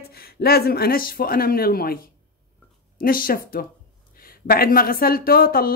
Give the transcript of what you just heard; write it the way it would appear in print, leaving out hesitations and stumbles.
لازم انشفه أنا من المي. نشفته بعد ما غسلته.